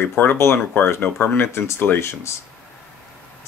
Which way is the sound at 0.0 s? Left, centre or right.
Left.